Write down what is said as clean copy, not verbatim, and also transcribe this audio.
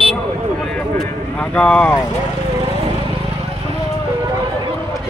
Nagaon.